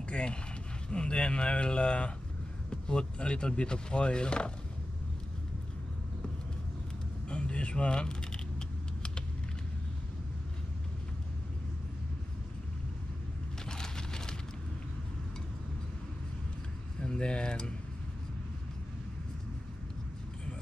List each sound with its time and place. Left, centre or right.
0.1 s speech: left
7.2 s typing: left
13.7 s a sound: centre
17.0 s speech: left